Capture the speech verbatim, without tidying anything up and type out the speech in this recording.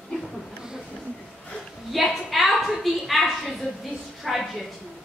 Yet out of the ashes of this tragedy.